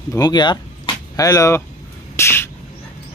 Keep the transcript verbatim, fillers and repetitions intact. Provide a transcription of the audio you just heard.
भूख यार। हेलो।